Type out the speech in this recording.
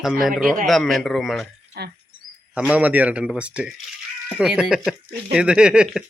അമ്മേന്റെ റൂം, ഇത് അമ്മേന്റെ റൂമാണ്. അമ്മ മതി പറഞ്ഞിട്ടുണ്ട് ഫസ്റ്റ്. ഏത്? ഇത്.